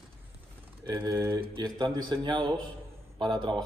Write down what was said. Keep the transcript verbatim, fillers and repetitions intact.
Eh, y están diseñados para trabajar.